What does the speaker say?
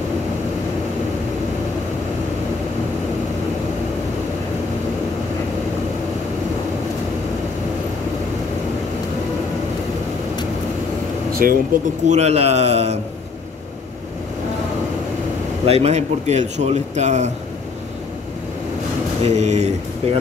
Se ve un poco oscura la imagen porque el sol está pegando.